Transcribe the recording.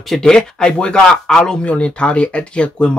ဖြစ်တယ်။အဲ့ပွဲကအားလုံးမျှော်လင့်ထားတဲ့အတီဟက်ကွင်း။